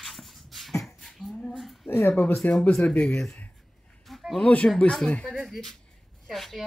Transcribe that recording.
Я побыстрее, он быстро бегает. Он очень быстрый. А ну, подожди. Сейчас я.